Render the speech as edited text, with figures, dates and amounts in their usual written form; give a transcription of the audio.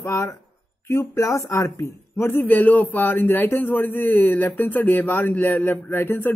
R Q plus RP. What is the value of R in the right hand? What is the left hand side? We have R in the left right hand side.